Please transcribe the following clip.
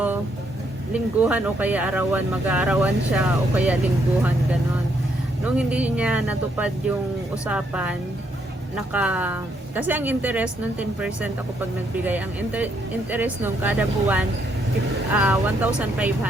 Lingguhan o kaya arawan, mag-aarawan siya o kaya lingguhan, ganon. Nung hindi niya natupad yung usapan, kasi ang interest nun 10% ako pag nagbigay. Ang interest nun kada buwan, 1,500.